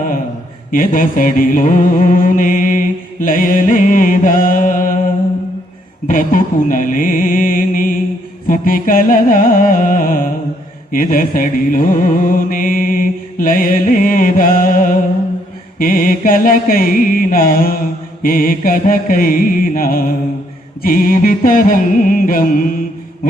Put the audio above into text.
ఎదసడిలోనే లయలేదా? బ్రతుకునలేని శృతి కలదా, ఎదసడిలోనే లయలేదా? ఏ కలకైనా ఏ కథకైనా జీవిత రంగం.